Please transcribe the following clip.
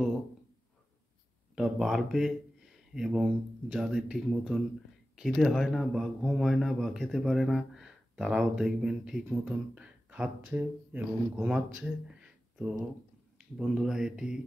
বাড়বে এবং যাদের ঠিক মতন খিদে হয় না বা ঘুম হয় না বা খেতে পারে না, তারাও দেখবেন ঠিক মতন খাচ্ছে এবং ঘুমাচ্ছে। তো বন্ধুরা, এটি।